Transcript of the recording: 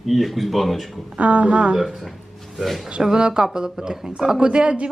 І якусь баночку. Ага. Відерце. Так. Щоб воно капало потихеньку. А куди?